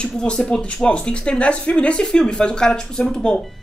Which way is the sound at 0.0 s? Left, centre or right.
Left.